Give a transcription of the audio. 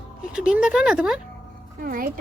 একটু ডিম দেখাও না তোমার।